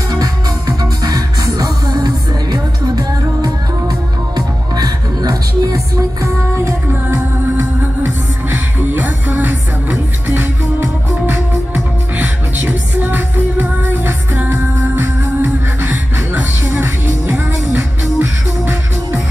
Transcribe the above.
Снова зовет в дорогу ночь, не смыкая глаз. Я, позабыв тревогу, мчусь, забывая страх. Ночь опьяняет душу.